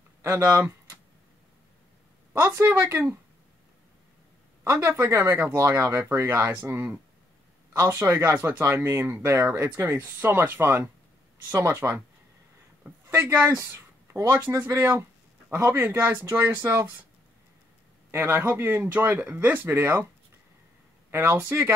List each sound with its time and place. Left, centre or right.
0.2 s speech: right
2.4 s speech: right
4.6 s speech: right
13.0 s a sound: right
13.6 s speech: right
18.1 s speech: right
21.1 s speech: right